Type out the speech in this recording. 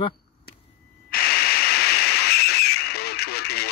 Well, it's working.